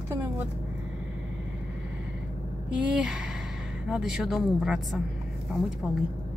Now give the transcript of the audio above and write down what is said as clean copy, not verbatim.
Вот. И надо еще дома убраться, помыть полы.